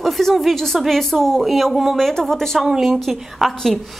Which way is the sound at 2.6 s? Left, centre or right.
Centre.